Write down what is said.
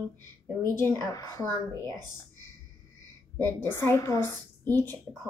The region of Columbus. The disciples each